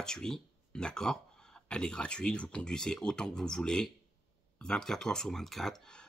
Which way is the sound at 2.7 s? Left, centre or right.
Centre.